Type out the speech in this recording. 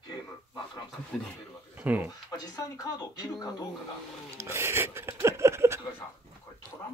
ゲーム、まあ、トランプさんこう例えるわけですけど、まあ、実際にカードを切るかどうかがこれ気になるところだと思います。高橋さん、これトラン